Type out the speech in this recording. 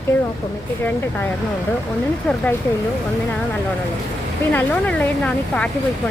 നോക്കും, എനിക്ക് രണ്ട് ടയറിനുണ്ട്. ഒന്നിന് ചെറുതായിട്ടേ ഉള്ളൂ, ഒന്നിനാണ് നല്ലോണം ഉള്ളത്. അപ്പോൾ ഈ നല്ലോണം ഉള്ളതിനാണ് ഈ കാറ്റ് പോയിക്കൊണ്ട്.